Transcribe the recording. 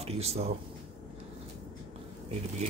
Though. Need to be